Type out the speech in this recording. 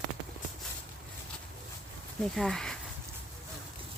นี่ค่ะ